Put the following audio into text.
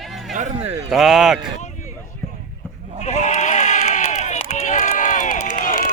Tak.